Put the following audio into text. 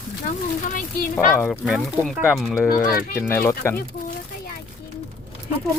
น้องภูมิก็ไม่กิน ก็เหม็นกุ้มกั้มเลย กินในรถกัน พี่ภูแล้วก็ยายกิน น้องภูมิ